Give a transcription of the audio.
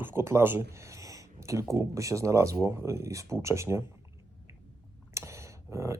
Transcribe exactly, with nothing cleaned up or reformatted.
Kotlarzy kilku by się znalazło i współcześnie.